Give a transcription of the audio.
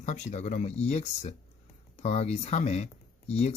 합시다. 그러면 2x 더하기 3에 2x.